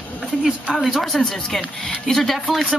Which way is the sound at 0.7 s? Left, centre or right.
Centre.